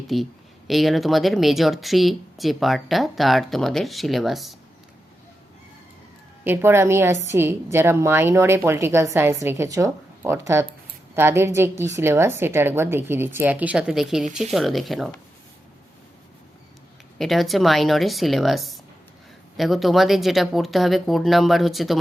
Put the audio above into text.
এই গেল তোমাদের মেজর 3 যে পার্টটা, তার তোমাদের সিলেবাস। এরপর আমি আসছি যারা মাইনরে পলিটিক্যাল সায়েন্স রেখেছো, অর্থাৎ তাদের যে কী সিলেবাস সেটা একবার দেখিয়ে দিচ্ছি, একই সাথে দেখিয়ে দিচ্ছি, চলো দেখে নাও। এটা হচ্ছে মাইনরের সিলেবাস। দেখো, তোমাদের যেটা পড়তে হবে, কোড নাম্বার হচ্ছে তোমার।